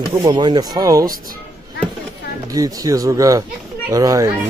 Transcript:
Guck mal, meine Faust geht hier sogar rein.